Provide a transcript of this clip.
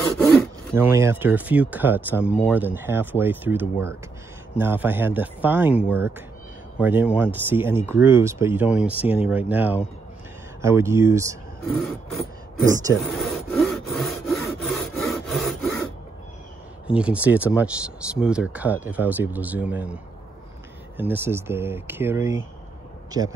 And only after a few cuts, I'm more than halfway through the work. Now, if I had to fine work where I didn't want to see any grooves, but you don't even see any right now, I would use this tip. And you can see it's a much smoother cut if I was able to zoom in. And this is the Kiri Japanese.